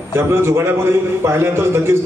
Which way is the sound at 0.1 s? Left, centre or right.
Right.